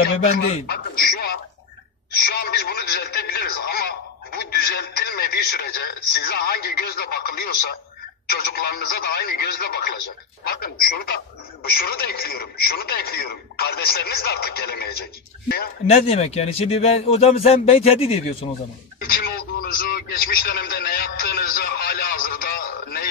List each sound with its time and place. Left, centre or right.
0.2 s a sound: left
2.1 s telephone: left
8.3 s a man's voice: left
18.9 s radio: left